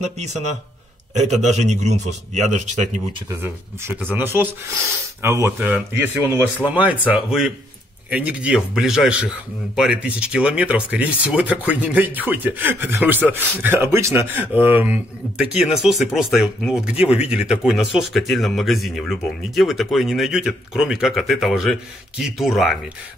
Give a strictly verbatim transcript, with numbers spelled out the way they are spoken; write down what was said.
Написано. Это даже не Грюнфос. Я даже читать не буду, что это за, что это за насос. А вот, если он у вас сломается, вы нигде в ближайших паре тысяч километров, скорее всего, такой не найдете. Потому что обычно э, такие насосы просто, ну вот где вы видели такой насос в котельном магазине в любом? Нигде вы такое не найдете, кроме как от этого же Китурами.